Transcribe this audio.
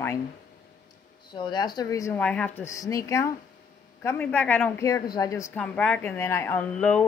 So that's the reason why I have to sneak out. Coming back, I don't care because I just come back and then I unload.